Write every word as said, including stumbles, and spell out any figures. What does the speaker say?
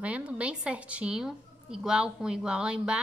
Vendo? Bem certinho, igual com igual lá embaixo.